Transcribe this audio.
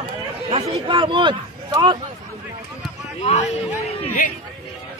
Kasih Iqbal, Mud. Shot.